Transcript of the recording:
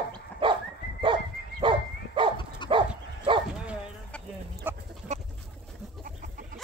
All right, I'm Jenny.